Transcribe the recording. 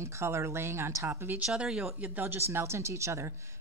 Color laying on top of each other. They'll just melt into each other.